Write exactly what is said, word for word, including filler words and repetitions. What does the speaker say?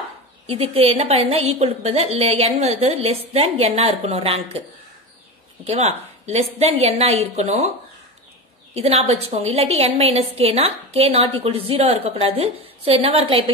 இதுக்கு என்ன பண்ணுன்னா ஈக்குவலுக்கு பதில் என் வந்து லெஸ் தென் என்ன இருக்கணும் ரேங்க். ஓகேவா? லெஸ் தென் என்ன இருக்கணும். இது ஞாபகம் வச்சுக்கோங்க. இல்லாட்டி என் minus கேனா k not equal to zero இருக்கக்கூடாது. ஸோ என்னவா இருக்கலாம்? இப்போ.